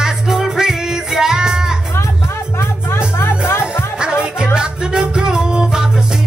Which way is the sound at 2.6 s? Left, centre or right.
Left.